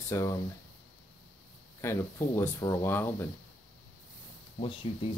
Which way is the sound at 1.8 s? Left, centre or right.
Centre.